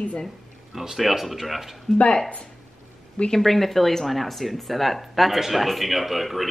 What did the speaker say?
Season. I'll stay out till the draft. But we can bring the Phillies one out soon, so that's a plus. I'm actually looking up a gritty.